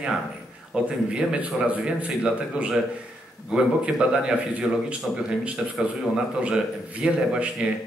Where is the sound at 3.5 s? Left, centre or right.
Centre.